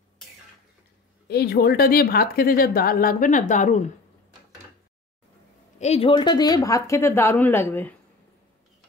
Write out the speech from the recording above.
এই ঝোলটা দিয়ে ভাত খেতে যা লাগবে না, দারুণ। এই ঝোলটা দিয়ে ভাত খেতে দারুণ লাগবে।